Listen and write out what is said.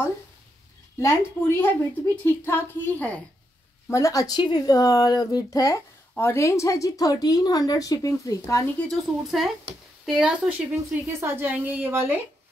Length पूरी है, width भी ठीक ठाक ही है, मतलब अच्छी विड्थ है। और रेंज है जी 1300 शिपिंग फ्री। कानी के जो सूट्स हैं 1300 शिपिंग फ्री के साथ जाएंगे ये वाले।